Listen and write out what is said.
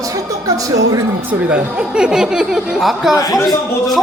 찰떡같이 어울리는 목소리다. 아까